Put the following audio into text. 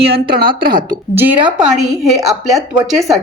नियंत्रणात राहतो. जिरा पाणी हे आपल्या त्वचेसाठी.